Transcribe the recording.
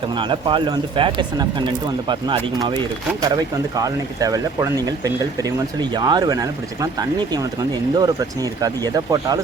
அதனால பாலில் வந்து ஃபேட் எஸ்என்எஃப் கண்டென்ட்டும் வந்து பார்த்தோம்னா அதிகமாகவே இருக்கும். கறவைக்கு வந்து காலணிக்கு தேவையில்லை. குழந்தைகள், பெண்கள், பெரியவங்கன்னு சொல்லி யார் வேணாலும் பிடிச்சிக்கலாம். தண்ணி தீவனத்துக்கு வந்து எந்த ஒரு பிரச்சனையும் இருக்காது. எதை போட்டாலும்.